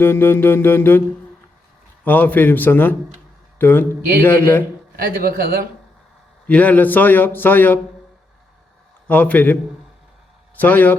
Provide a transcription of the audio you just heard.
Dön dön dön dön dön. Aferin sana. Dön. Geri İlerle. geri. Hadi bakalım. İlerle, sağ yap, sağ yap. Aferin. Sağ yap.